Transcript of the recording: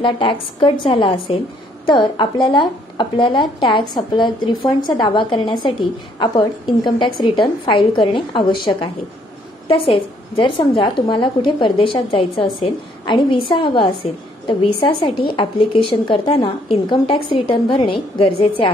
Tax cut झाला असेल तर आपल्याला टॅक्स, आपला रिफंडचा दावा करण्यासाठी आपण income tax return file करणे आवश्यक आहे. तसेच जर समजा तुम्हाला कुठे परदेशात जायचं असेल आणि व्हिसा हवा असेल तर व्हिसासाठी ॲप्लिकेशन करताना income tax return भरणे गरजेचे आहे.